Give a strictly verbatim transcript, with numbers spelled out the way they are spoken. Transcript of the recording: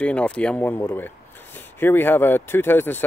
Off the M one motorway. Here we have a two thousand seven.